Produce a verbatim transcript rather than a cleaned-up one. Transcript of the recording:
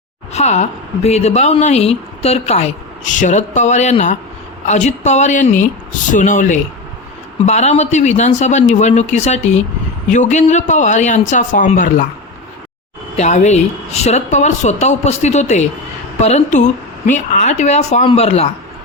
हा भेदभाव नाही तर काय? शरद पवार यांना अजित पवार यांनी सुनावले. बारामती विधानसभा निवडणुकीसाठी युगेंद्र पवार यांचा फॉर्म भरला. त्यावेळी शरद पवार स्वतः उपस्थित होते. परंतु मी आठ वेळा फॉर्म भरला.